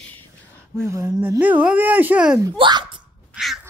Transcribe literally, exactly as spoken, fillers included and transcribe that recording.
We were in the middle of the ocean. What?